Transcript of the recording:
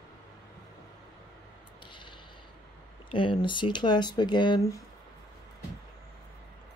And the C-clasp again.